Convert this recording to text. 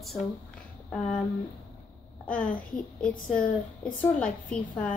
So it's sort of like FIFA.